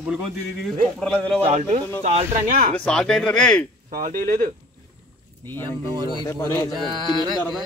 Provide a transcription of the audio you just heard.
Salt ఏంట్రా రే? Salt లేదు.